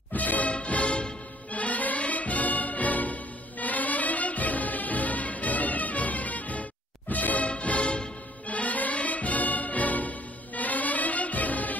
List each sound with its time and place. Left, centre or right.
0.1 s music: left
7.4 s music: left